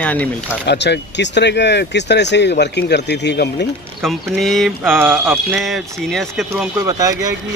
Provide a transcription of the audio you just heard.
यहाँ नहीं मिल पा रहा। अच्छा, किस तरह से वर्किंग करती थी कंपनी? कंपनी अपने सीनियर्स के थ्रू हमको बताया गया कि।